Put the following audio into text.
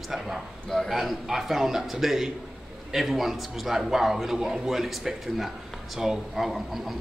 What's that about? No, yeah. And I found that today, everyone was like, wow, you know what, I weren't expecting that. So I'm